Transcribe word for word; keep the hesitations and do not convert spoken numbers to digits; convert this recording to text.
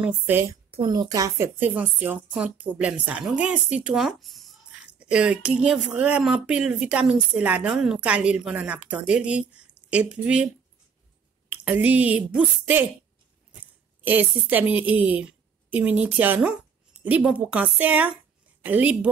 Nou fè pou nou ka fè prevansyon kont pwoblèm sa. Nou gen sitwon ki gen vrèman pil vitamin C ladan, nou ka li l pandan n ap tande li, epi li booste e sistèm iminitè nou, li bon pou kansè, li bon.